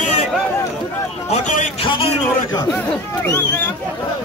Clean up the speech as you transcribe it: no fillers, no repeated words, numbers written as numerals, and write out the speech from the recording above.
Акои Камол муборакат.